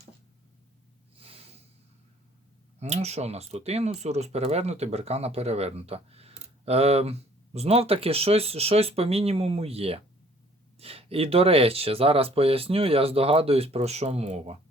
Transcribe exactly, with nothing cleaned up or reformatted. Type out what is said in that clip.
Ну, що у нас тут? Інгус, Урус перевернутий, Беркана перевернута. Е, знов таки, щось, щось по мінімуму є. І, до речі, зараз поясню, я здогадуюсь, про що мова.